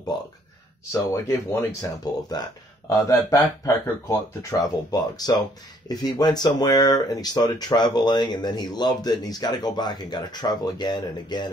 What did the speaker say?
Bug. So I gave one example of that. That backpacker caught the travel bug. So if he went somewhere and he started traveling and then he loved it and he's got to go back and got to travel again and again.